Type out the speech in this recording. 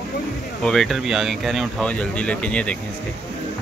वो वेटर भी आ गए, कह रहे हैं उठाओ जल्दी, लेकिन ये देखें इसके।